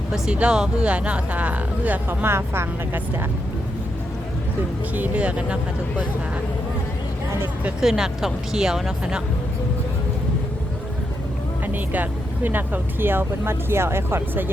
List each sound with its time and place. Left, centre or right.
0.3 s speech: centre
2.0 s speech: right
4.9 s speech: right
7.8 s speech: centre
11.6 s speech: right